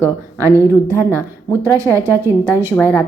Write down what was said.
आणि वृद्धांना मूत्राशयाच्या चिंतांशिवाय.